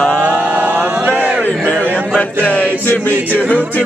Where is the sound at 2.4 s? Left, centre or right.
Left.